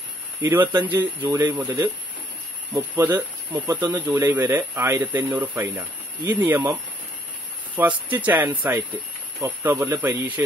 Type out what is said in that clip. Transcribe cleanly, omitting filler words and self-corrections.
25 July മുതൽ 31 July വരെ 1500 ഫൈനാണ്. ഈ നിയമം ഫസ്റ്റ് ചാൻസ് ആയിട്ട് ഒക്ടോബറിൽ പരീക്ഷ.